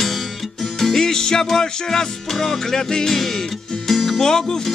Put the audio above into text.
Еще больше раз проклятый, к Богу в